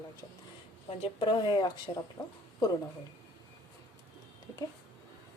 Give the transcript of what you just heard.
म्हणजे प्र हे अक्षर आपलं पूर्ण होईल. ठीक आहे.